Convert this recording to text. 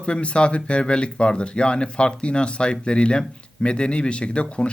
Ve misafirperverlik vardır. Yani farklı inanç sahipleriyle medeni bir şekilde.